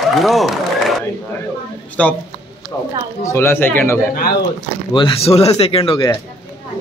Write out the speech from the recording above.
Bro stop. 16 second हो गया. बोला 16 सेकंड हो गया.